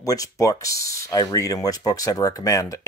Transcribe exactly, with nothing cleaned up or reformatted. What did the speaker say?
Which books I read and which books I'd recommend.